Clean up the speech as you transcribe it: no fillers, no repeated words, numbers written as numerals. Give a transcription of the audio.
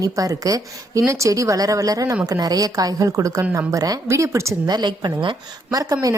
இனிப்பாக இருக்குது. இன்னும் செடி வளர வளர நமக்கு நிறைய காய்கள் கொடுக்குன்னு நம்புகிறேன். வீடியோ பிடிச்சிருந்தா லைக் பண்ணுங்கள். மறக்காம.